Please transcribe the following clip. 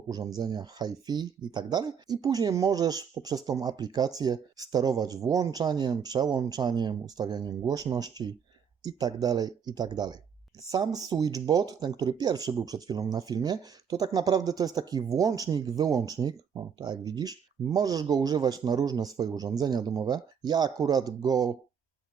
Urządzenia hi-fi i tak dalej. I później możesz poprzez tą aplikację sterować włączaniem, przełączaniem, ustawianiem głośności i tak dalej, i tak dalej. Sam SwitchBot, ten, który pierwszy był przed chwilą na filmie, to tak naprawdę to jest taki włącznik, wyłącznik, o, tak jak widzisz. Możesz go używać na różne swoje urządzenia domowe. Ja akurat go